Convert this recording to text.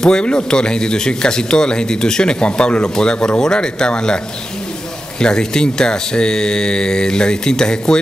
Pueblo, todas las instituciones, casi todas las instituciones, Juan Pablo lo podrá corroborar, estaban las distintas escuelas.